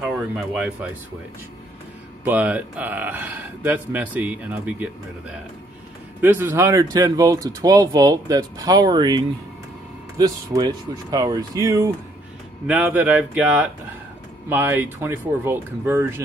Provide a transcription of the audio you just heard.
Powering my Wi-Fi switch. But that's messy, and I'll be getting rid of that. This is 110 volt to 12 volt. That's powering this switch, which powers you. Now that I've got my 24 volt conversion.